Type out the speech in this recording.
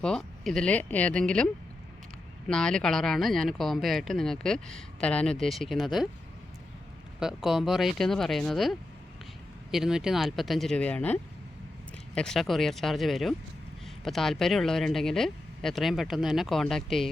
അപ്പോൾ ഇതിൽ ഏതെങ്കിലും 4 കളറാണ് ഞാൻ കോംബോ ആയിട്ട് നിങ്ങൾക്ക് തരാൻ ഉദ്ദേശിക്കുന്നത്. അപ്പോൾ കോംബോ റേറ്റ് എന്ന് പറയുന്നത് 245 രൂപയാണ്. Extra courier charge വരും. അപ്പോൾ താല്പര്യമുള്ളവരുണ്ടെങ്കിൽ എത്രയും പെട്ടെന്ന് തന്നെ കോൺടാക്റ്റ് ചെയ്യുക.